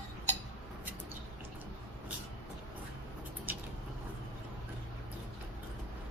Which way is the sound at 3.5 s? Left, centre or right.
Centre.